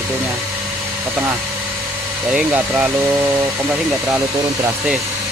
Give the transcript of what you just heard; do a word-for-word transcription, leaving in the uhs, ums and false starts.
Itunya ke tengah. Jadi nggak terlalu kompresi, nggak terlalu turun drastis.